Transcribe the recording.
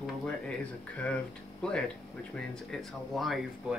Lovely, it is a curved blade, which means it's a live blade.